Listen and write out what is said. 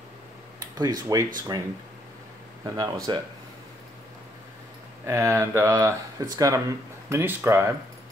Please wait screen, and that was it. And it's got a MiniScribe.